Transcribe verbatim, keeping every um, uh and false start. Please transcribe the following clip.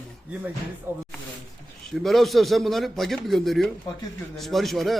Yemek yeriz, alırız. Şimdi Berat Usta, sen bunları paket mi gönderiyor? Paket gönderiyorum. Sipariş var ha.